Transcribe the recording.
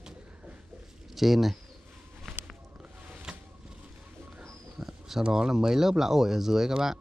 Trên này. Sau đó là mấy lớp lá ổi ở dưới các bạn.